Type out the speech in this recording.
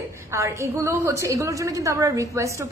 আর এগুলো হচ্ছে, এগুলোর জন্য কিন্তু আমরা রিকোয়েস্টও।